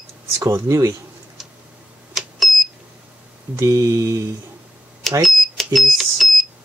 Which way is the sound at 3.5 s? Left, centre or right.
Right.